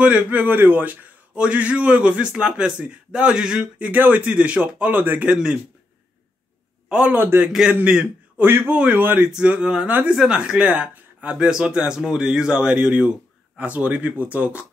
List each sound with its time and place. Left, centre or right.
0.0 s speech: right
3.9 s speech: right
6.9 s a man's voice: centre
7.2 s speech: right
7.5 s speech: centre
8.4 s speech: right
8.7 s speech: centre
9.3 s speech: centre
10.1 s speech: centre